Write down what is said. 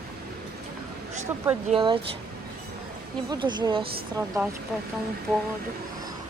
Что поделать? Не буду же я страдать по этому поводу.